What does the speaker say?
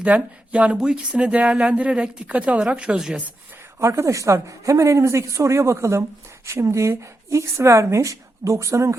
Yani bu ikisini değerlendirerek, dikkate alarak çözeceğiz. Arkadaşlar, hemen elimizdeki soruya bakalım. Şimdi x vermiş 90'ın.